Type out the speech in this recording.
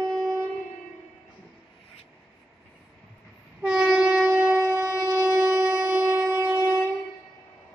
(no speech)